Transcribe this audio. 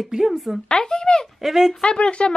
Biliyor musun? Erkek mi? Evet. Hayır, bırakacağım.